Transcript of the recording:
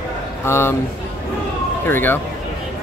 Here we go.